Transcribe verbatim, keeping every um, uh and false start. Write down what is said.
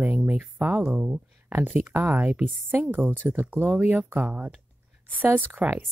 May follow, and the eye be single to the glory of God. Says Christ.